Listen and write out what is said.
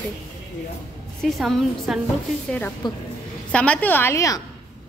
See, some sunroof is there up. Samathu, Alia.